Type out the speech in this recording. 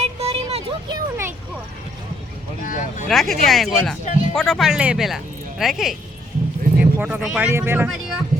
કેડબરીમાં જો કેવું નાખ્યું. રાખી દે અહીંયા ગોલા. ફોટો પાડી લઈએ પેલા. રાખી એ ફોટો તો પાડીએ પેલા.